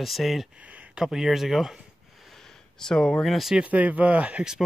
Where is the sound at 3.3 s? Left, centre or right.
Centre.